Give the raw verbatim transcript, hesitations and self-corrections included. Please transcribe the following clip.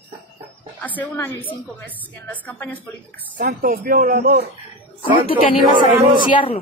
Hace un año y cinco meses en las campañas políticas. Santos violador. ¿Cómo tú te animas a denunciarlo?